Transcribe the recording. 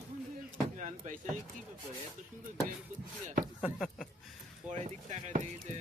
ঘ্রাণ পাইছি, আমি কি ব্যাপার এত সুন্দর ঘ্রাণ কোথা থেকে আসতেছে? পরে দিক তাকায় দেখি যে।